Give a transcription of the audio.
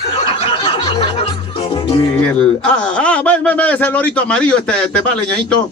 Y el... Ven, ese lorito amarillo, este te vale, ñañito.